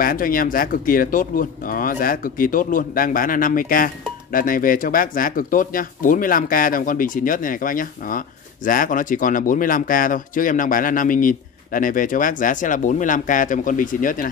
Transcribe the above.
Bán cho anh em giá cực kỳ là tốt luôn. Đó, giá cực kỳ tốt luôn, đang bán là 50k. Đợt này về cho bác giá cực tốt nhá, 45k cho một con bình xịt nhớt này các bác nhá. Đó, giá của nó chỉ còn là 45k thôi, trước em đang bán là 50.000. Đợt này về cho bác giá sẽ là 45k cho một con bình xịt nhớt như này.